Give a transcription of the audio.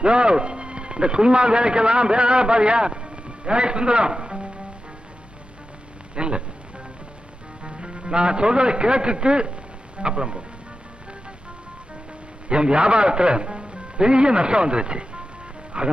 யோ, இந்த குல்மால் வேலைக்கெல்லாம் வேற பாரியா. ஏய் சுந்தரம், இல்ல நான் சொல்றதை கேட்டுட்டு அப்புறம் போ. என் வியாபாரத்துல பெரிய நஷ்டம் வந்துருச்சு.